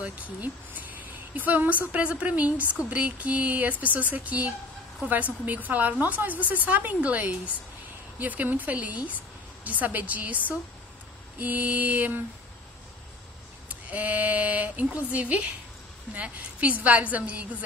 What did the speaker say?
Aqui. E foi uma surpresa pra mim descobrir que as pessoas que aqui conversam comigo falaram: "Nossa, mas você sabe inglês?" E eu fiquei muito feliz de saber disso. E inclusive, né, fiz vários amigos.